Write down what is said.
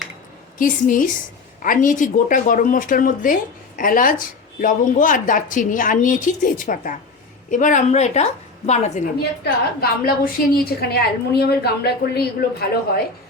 কিশমিশ, আর নিয়েছি গোটা গরম মশলার মধ্যে এলাচ, লবঙ্গ আর দারচিনি, আর নিয়েছি তেজপাতা। এবার আমরা এটা বানাতে নেব। আমি একটা গামলা বসিয়ে নিয়েছি এখানে, অ্যালুমিনিয়ামের গামলা করলে এগুলো ভালো হয়।